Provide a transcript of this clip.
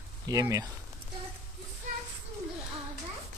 Yemiyor. Düşersin bir oradan.